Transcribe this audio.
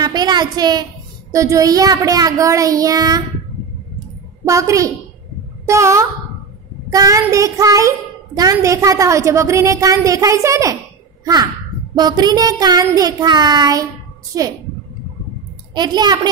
આપેલા છે. તો જોઈએ આપણે આગળ અહીંયા બકરી, તો કાન દેખાય, કાન દેખાતા હોય છે. બકરીને કાન દેખાય છે ને? હા, બકરીને કાન દેખાય છે. એટલે આપણે